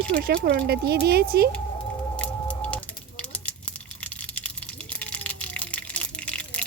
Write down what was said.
সরষে ফোড়নটা দিয়ে দিয়েছি।